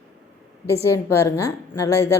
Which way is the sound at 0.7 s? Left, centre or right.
Centre.